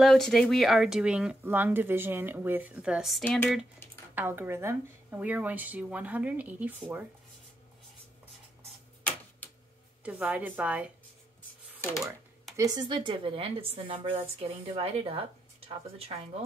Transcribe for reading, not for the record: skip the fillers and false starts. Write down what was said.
Hello, today we are doing long division with the standard algorithm, and we are going to do 184 divided by 4. This is the dividend. It's the number that's getting divided up, top of the triangle.